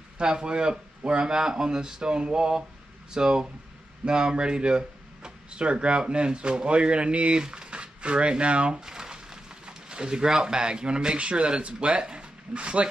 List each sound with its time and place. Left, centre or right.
0.2 s speech: right
8.8 s a sound: centre
10.3 s speech: centre